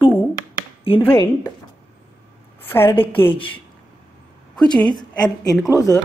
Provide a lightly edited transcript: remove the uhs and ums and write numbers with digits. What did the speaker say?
To invent Faraday cage, which is an enclosure.